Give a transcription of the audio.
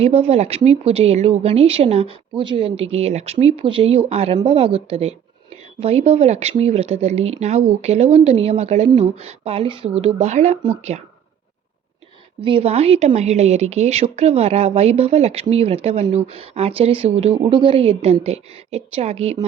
ವೈಭವ ಲಕ್ಷ್ಮೀ ಪೂಜೆಯಲ್ಲೂ ಗಣೇಶನ ಪೂಜೆಯೊಂದಿಗೆ ಲಕ್ಷ್ಮೀ ಪೂಜೆಯು ಆರಂಭವಾಗುತ್ತದೆ. ವೈಭವ ಲಕ್ಷ್ಮೀ ವ್ರತದಲ್ಲಿ ನಾವು ಕೆಲವೊಂದು ನಿಯಮಗಳನ್ನು ಪಾಲಿಸುವುದು ಬಹಳ ಮುಖ್ಯ. ವಿವಾಹಿತ ಮಹಿಳೆಯರಿಗೆ ಶುಕ್ರವಾರ ವೈಭವ ಲಕ್ಷ್ಮೀ ವ್ರತವನ್ನು ಆಚರಿಸುವುದು ಉಡುಗೊರೆಯಿದ್ದಂತೆ. ಹೆಚ್ಚಾಗಿ.